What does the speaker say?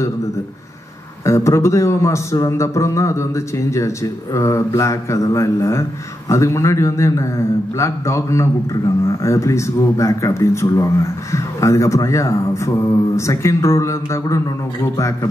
இருந்தது. பிரபுதேவ மாஸ்டர் வந்த அப்புறம் தான் அது வந்து சேஞ்ச் ஆச்சு. பிளாக் அதெல்லாம் இல்லை. அதுக்கு முன்னாடி வந்து என்னை பிளாக் டாக்னு தான் கூப்பிட்ருக்காங்க. Please go back அப்படின்னு சொல்லுவாங்க. அதுக்கப்புறம் ஐயா செகண்ட் ரோவில் இருந்தால் கூட no go back.